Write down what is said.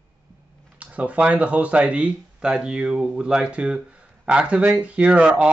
So find the host ID that you would like to activate. Here are